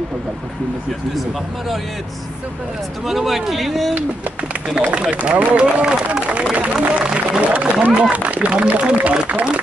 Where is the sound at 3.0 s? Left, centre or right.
Centre.